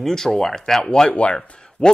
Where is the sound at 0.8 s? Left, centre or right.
Left.